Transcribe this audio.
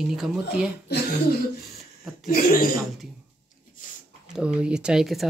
चीनी कम होती है, पत्ती से डालती हूँ। तो ये चाय के साथ।